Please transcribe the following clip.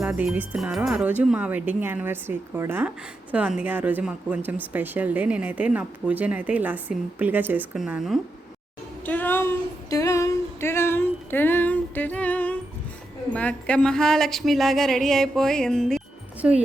దీవిస్తున్నారో ఆ రోజు మా వెడ్డింగ్ యానివర్సరీ కూడా. సో అందుకే ఆ రోజు మాకు కొంచెం స్పెషల్ డే. నేనైతే నా పూజనైతే ఇలా సింపుల్గా చేసుకున్నాను. టురం టురం టురం టురం టురం. మా అక్క మహాలక్ష్మి లాగా రెడీ అయిపోయింది. సో.